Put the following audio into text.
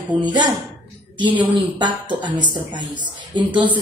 Impunidad tiene un impacto a nuestro país. Entonces,